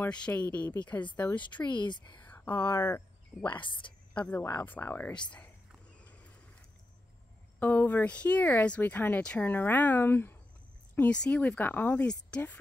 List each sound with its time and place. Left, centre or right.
0.1 s speech: centre
1.4 s speech: left
2.2 s a sound: left
2.5 s speech: left
4.1 s speech: centre
7.5 s speech: left
11.0 s speech: centre